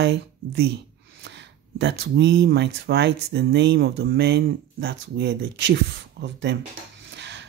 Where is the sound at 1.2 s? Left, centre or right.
Right.